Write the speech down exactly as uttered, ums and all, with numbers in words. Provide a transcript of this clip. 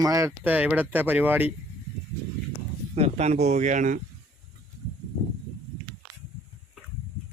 നമ്മളത്തെ ഇവിടുത്തെ പരിപാടി നിർത്താൻ പോവുകയാണ്.